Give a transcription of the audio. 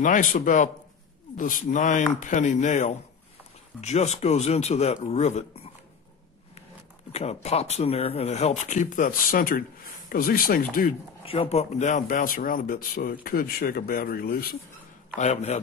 Nice about this 9 penny nail, just goes into that rivet. It kind of pops in there and it helps keep that centered, because these things do jump up and down, bounce around a bit, so it could shake a battery loose. I haven't had